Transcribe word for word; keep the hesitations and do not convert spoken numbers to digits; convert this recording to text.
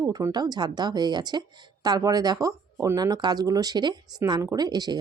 উঠোনটাও ঝাড় দেওয়া হয়ে গেছে। তারপরে দেখো অন্যান্য কাজগুলো সেরে স্নান করে এসে।